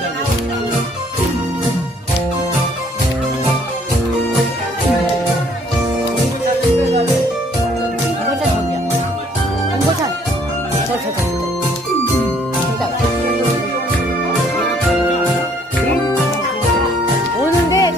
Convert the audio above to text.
공고차 저기야. 공고차. 저. 오는데.